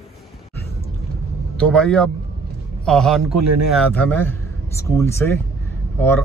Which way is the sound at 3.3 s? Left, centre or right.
Right.